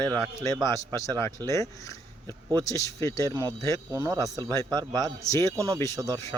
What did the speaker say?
রাখলে বা আশপাশে রাখলে 25 ফিটের মধ্যে কোনো রাসেল ভাইপার বা যে কোনো বিষধর।